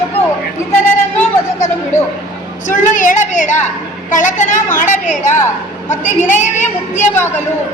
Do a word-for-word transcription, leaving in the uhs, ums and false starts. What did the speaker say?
ಇತರರನ್ನು ಬದುಕಲು ಬಿಡು. ಸುಳ್ಳು ಹೇಳಬೇಡ, ಕಳ್ಳತನ ಮಾಡಬೇಡ, ಮತ್ತೆ ವಿನಯವೇ ಮುಕ್ತಿಯ ಬಾಗಲು.